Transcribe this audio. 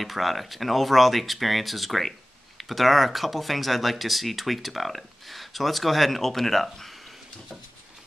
Product, and overall the experience is great. But there are a couple things I'd like to see tweaked about it. So let's go ahead and open it up.